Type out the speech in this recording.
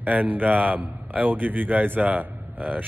And I will give you guys a